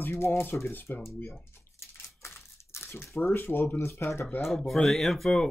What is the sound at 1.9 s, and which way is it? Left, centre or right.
Crumpling, left.